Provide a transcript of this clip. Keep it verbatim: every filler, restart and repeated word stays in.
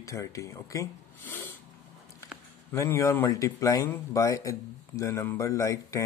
thirty. Okay, when you are multiplying by the number like ten.